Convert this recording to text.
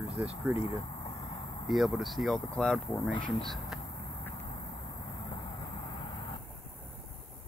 This pretty to be able to see all the cloud formations.